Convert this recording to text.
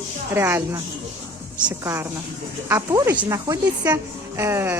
Реально шикарно. А поруч знаходиться.